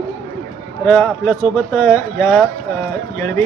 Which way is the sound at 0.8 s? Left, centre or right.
Centre.